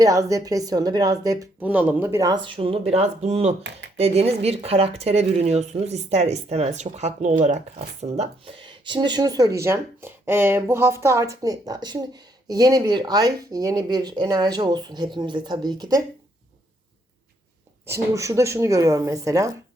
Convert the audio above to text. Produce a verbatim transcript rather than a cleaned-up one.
Biraz depresyonda, biraz dep bunalımlı, biraz şunlu, biraz bunlu dediğiniz bir karaktere bürünüyorsunuz ister istemez, çok haklı olarak aslında. Şimdi şunu söyleyeceğim. Ee, bu hafta artık ne? Şimdi yeni bir ay, yeni bir enerji olsun hepimize tabii ki de. Şimdi şurada şunu görüyorum mesela.